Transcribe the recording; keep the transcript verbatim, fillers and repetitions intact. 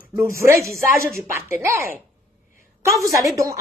Le vrai visage du partenaire. Quand vous allez donc